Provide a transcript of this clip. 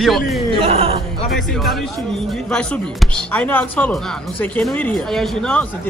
Ela vai sentar no estilingue, vai subir. Aí Neox falou, ah, não sei quem não iria. Aí a Gi, não, você